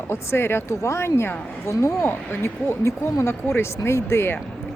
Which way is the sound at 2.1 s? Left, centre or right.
Left.